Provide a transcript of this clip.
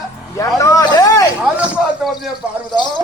ஏண்டா டேய்? அதை பார்த்த உடனே பார்வதா.